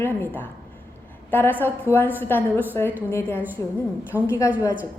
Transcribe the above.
합니다. 따라서 교환수단으로서의 돈에 대한 수요는 경기가 좋아지고.